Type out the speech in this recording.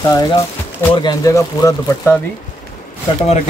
आएगा और गेंजे का पूरा दुपट्टा भी कटवर्क।